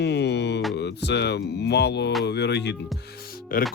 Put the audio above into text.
Це мало вірогідно.